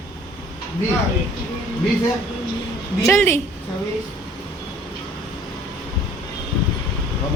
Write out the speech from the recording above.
20 20 હે. જલ્દી. 26.